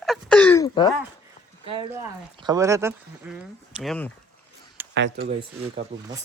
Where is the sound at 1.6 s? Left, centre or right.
Centre.